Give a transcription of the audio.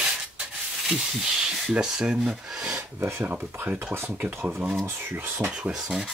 Ici, la scène va faire à peu près 380 sur 160.